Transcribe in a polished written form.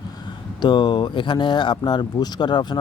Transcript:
তো এখানে আপনার বুস্ট করার অপশন।